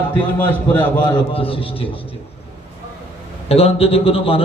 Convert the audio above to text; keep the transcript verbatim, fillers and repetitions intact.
তিন মাস পরে আবার রক্ত সৃষ্টি হয়। এখন যদি কোনো মানুষ।